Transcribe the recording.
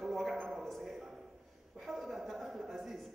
Looga cararo, la isaga ilaaliyo. Waxaad ogaataa, akhi casiis.